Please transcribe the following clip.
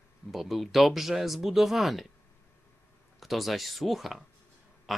Bo był dobrze zbudowany. Kto zaś słucha, a